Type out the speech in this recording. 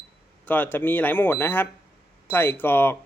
ก็จะมีหลายโหมดนะครับ ไส้กรอก